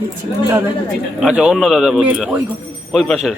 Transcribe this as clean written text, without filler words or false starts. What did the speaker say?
ছিলেন দাদা। আচ্ছা, অন্য দাদা বৌদিরা ওই ঘরে। ওই পাশের।